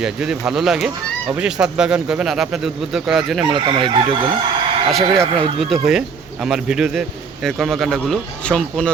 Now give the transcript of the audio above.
যদি ভালো লাগে অবশ্যই ছাদ বাগান করবেন। আর আপনাদের উদ্বুদ্ধ করার জন্য মূলত আমার এই ভিডিওগুলো। আশা করি আপনারা উদ্বুদ্ধ হয়ে আমার ভিডিওতে কর্মকাণ্ডগুলো সম্পূর্ণ।